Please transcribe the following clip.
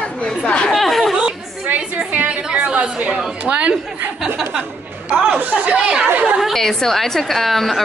Raise your hand if you're a lesbian. One. Oh shit! Okay, so I took a